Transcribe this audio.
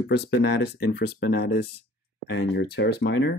Supraspinatus, infraspinatus, and your teres minor.